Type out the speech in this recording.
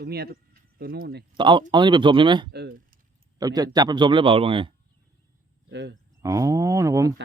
ตัวเมียตัวนู่นนี่ ต้องเอานี่ไปผสมใช่ไหม เออ เราจะจับไปผสมหรือเปล่าหรือว่าไง เออ อ๋อนะผม